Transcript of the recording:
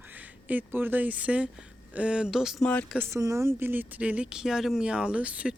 Evet, burada ise Dost markasının 1 litrelik yarım yağlı süt.